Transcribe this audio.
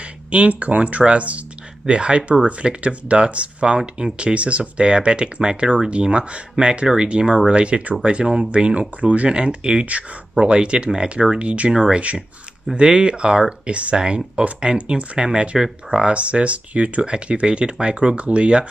In contrast, the hyperreflective dots found in cases of diabetic macular edema, macular edema related to retinal vein occlusion, and age-related macular degeneration. They are a sign of an inflammatory process due to activated microglia.